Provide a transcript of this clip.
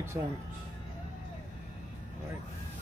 Lights on. Right.